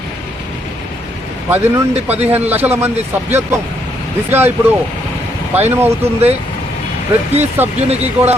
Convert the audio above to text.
10 నుండి 15 లక్షల మంది సభ్యత్వం దిశగా ఇప్పుడు పయనమవుతుంది. ప్రతి సభ్యునికి కూడా.